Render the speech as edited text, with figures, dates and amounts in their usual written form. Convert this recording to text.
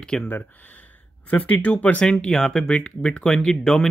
के अंदर। 52% यहाँ पे बिटकॉइन की।